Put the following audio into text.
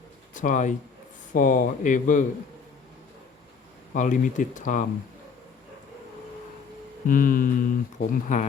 Try forever unlimited time ผมหา